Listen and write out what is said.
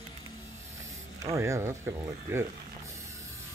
Oh yeah, that's gonna look good.